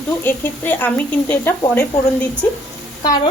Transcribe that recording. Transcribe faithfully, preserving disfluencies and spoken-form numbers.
এক্ষেত্রে আমি কিন্তু এটা পরে ফোড়ন দিচ্ছি, কারণ।